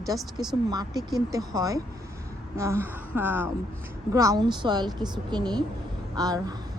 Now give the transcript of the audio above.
Just কিছু মাটি কিনতে হয়, গ্রাউন্ড সয়েল কিছু কিনি আর।